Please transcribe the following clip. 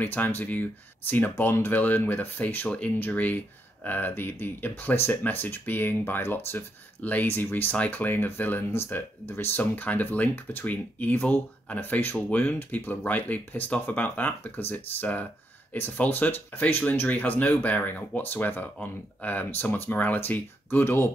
Many times have you seen a Bond villain with a facial injury? The implicit message being by lots of lazy recycling of villains that there is some kind of link between evil and a facial wound. People are rightly pissed off about that because it's a falsehood. A facial injury has no bearing whatsoever on someone's morality, good or